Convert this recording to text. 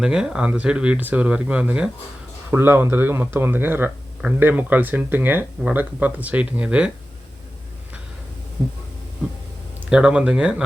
வந்துங்க அந்த சைடு வீட்டு சுவர் வரைக்குமே வந்துங்க ஃபுல்லாக வந்துடுதுங்க. மொத்தம் வந்துங்க 2.75 சென்ட்டுங்க. வடக்கு பார்த்த சைட்டுங்க இது. இடம் வந்துங்க.